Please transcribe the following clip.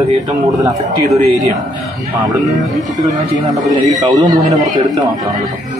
ഏറ്റവും കൂടുതൽ അഫക്റ്റ് ചെയ്തൊരു ഏരിയയാണ്. അപ്പോൾ അവിടെ നിന്ന് ഈ കുട്ടികൾ ഇങ്ങനെ ചെയ്യുന്ന കണ്ടപ്പോൾ എനിക്ക് കൗതുകം തോന്നിയതിനെ പുറത്ത് എടുത്തത് മാത്രമാണ് കേട്ടോ.